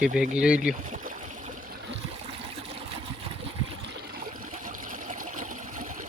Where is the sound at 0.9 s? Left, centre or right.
Right.